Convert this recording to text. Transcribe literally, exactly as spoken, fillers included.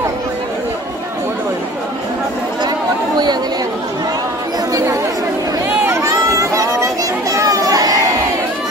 പോയി അങ്ങനെ.